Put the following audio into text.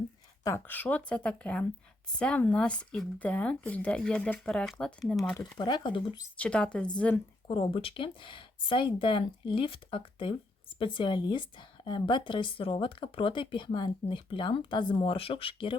Так, що це таке? Це в нас іде, тут є де переклад, нема тут перекладу, буду читати з коробочки. Це йде Lift Active, спеціаліст, B3 сироватка проти пігментних плям та зморшок шкіри.